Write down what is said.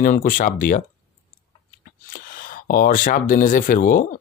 ने उनको शाप दिया और शाप देने से फिर वो